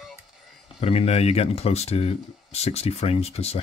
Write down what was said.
But I mean, there you're getting close to 60 frames per second.